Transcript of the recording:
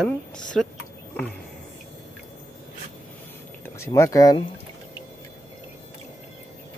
Seret. Kita kasih makan.